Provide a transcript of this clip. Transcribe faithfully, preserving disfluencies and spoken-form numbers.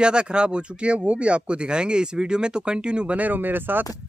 ज़्यादा खराब हो चुकी है, वो भी आपको दिखाएंगे इस वीडियो में। तो कंटिन्यू बने रहो मेरे साथ।